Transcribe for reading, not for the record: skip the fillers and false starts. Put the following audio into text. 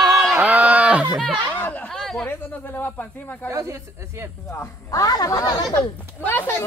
Ah. Por eso no se le va para encima, cabrón. Sí, es cierto. Ah, la mano.